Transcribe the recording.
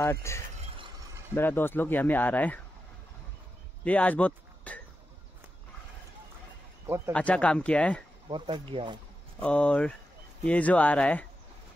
मेरा दोस्त लोग यहाँ में आ रहा है। ये आज बहुत अच्छा काम किया है। बहुत थक गया है। और ये जो आ रहा है।